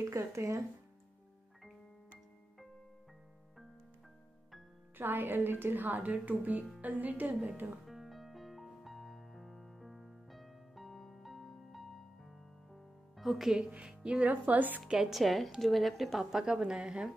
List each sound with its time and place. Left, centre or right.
0.1 s speech: right
4.9 s a woman's voice: right
7.8 s music: centre
13.7 s a woman's voice: centre
14.9 s a woman's voice: centre